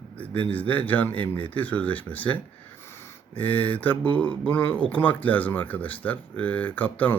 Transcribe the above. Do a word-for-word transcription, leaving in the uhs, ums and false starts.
Denizde Can Emniyeti Sözleşmesi. E, tabi bu, bunu okumak lazım arkadaşlar. E, kaptan.